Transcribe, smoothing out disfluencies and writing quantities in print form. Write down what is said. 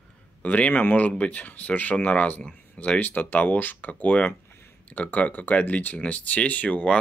Время может быть совершенно разным. Зависит от того, какая длительность сессии у вас.